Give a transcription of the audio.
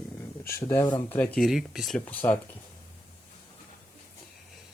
Шедеврам третій рік після посадки.